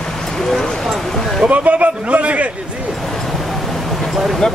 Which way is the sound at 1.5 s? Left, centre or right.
Right.